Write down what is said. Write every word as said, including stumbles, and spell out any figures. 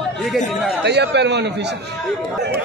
ठीक है जी। तैयब पहलवान ऑफिशियल।